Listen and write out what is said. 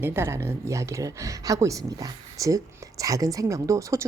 된다라는 이야기를 하고 있습니다. 즉 작은 생명도 소중.